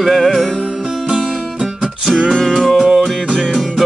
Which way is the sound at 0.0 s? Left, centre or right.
Centre.